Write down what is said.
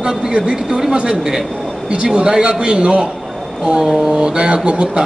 格的にできておりませんで、一部大学院の大学を持った。